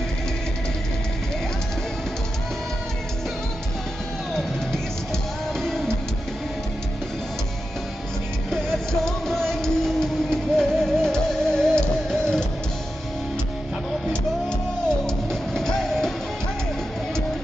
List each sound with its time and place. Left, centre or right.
4.3 s music: centre
8.5 s music: centre
15.0 s music: centre